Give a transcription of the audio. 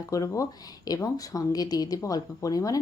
করব এবং সঙ্গে দিয়ে দেবো অল্প পরিমাণে।